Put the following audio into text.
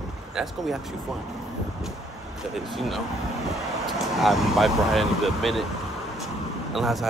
That's gonna be actually fun. Because, you know, I haven't bike ride in a good minute. And last I